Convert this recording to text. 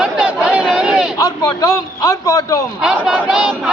ஆர்ப்பாட்டம், ஆர்ப்பாட்டம்.